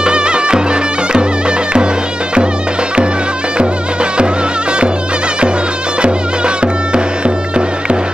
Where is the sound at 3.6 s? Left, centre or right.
Right.